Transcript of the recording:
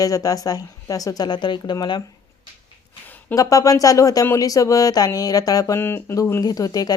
जातं असं आहे. तर असं चला तर इकडं मला गप्पा पण चालू होत्या मुलीसोबत आणि रताळं पण धुवून घेत होते.